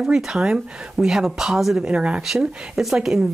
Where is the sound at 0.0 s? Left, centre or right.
Centre.